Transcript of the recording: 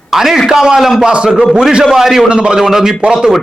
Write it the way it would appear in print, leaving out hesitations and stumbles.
അനീഷ് കാവാലം പാസ്റ്റർക്ക് പുരുഷ ഭാര്യ ഉണ്ടെന്ന് പറഞ്ഞുകൊണ്ട് നീ പുറത്തു.